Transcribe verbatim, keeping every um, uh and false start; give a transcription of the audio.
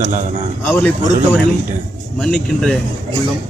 அவர்களை பொறுத்தவரையிலும் மன்னிக்கின்ற உள்ளம்.